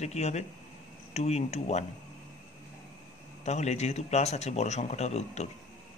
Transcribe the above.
কী হবে? 2 ইন্টু 1। তাহলে যেহেতু প্লাস আছে, বড় সংখ্যাটা হবে উত্তর।